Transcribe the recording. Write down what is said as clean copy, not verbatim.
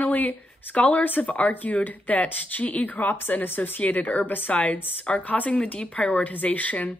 Finally, scholars have argued that GE crops and associated herbicides are causing the deprioritization